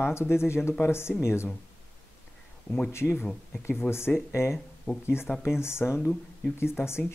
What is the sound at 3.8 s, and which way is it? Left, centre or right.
Speech, left.